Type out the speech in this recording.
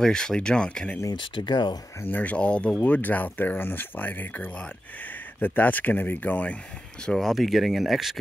Obviously junk, and it needs to go. And there's all the woods out there on this 5-acre lot that's going to be going. So I'll be getting an